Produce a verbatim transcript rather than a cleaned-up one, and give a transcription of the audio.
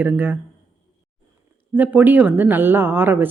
இருங்க. இந்த பொடியை வந்து நல்லா ஆற வச்சு.